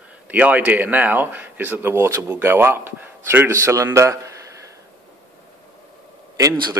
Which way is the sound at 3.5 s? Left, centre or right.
Right.